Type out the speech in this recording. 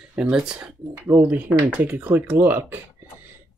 And let's go over here and take a quick look.